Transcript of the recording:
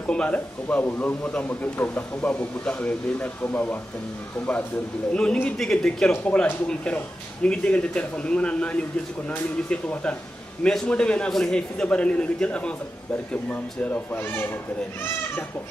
Combat la. Combat boobu, loolu moo tax ma gën ko, ndax combat boobu bu taxawee day nekk combat boo xam te ni combat derby lay. Non, ñu ngi déggante keroog, Pokola si boppam keroog ñu ngi déggante téléphone bi, ma naan naa ñëw jël si ko, naa ñëw ñu seq waxtaan, mais su ma demee naa ko ne: "Hey, Fils de Balla nee na nga jël avance am." Barke Maam Seera Fall moo ko teree neex. D'accord.